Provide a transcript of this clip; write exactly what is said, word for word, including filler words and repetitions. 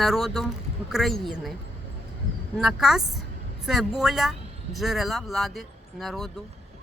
Народом України. Наказ – це воля джерела влади народу.